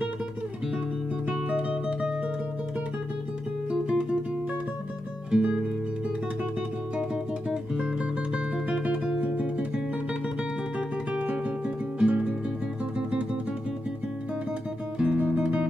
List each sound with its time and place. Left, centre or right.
1.3 s music: centre
3.7 s music: centre
5.3 s music: centre
7.0 s music: centre
11.1 s music: right
15.0 s music: centre